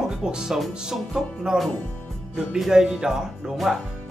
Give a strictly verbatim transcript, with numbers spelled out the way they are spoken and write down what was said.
Một cái cuộc sống sung túc no đủ, được đi đây đi đó, đúng không ạ?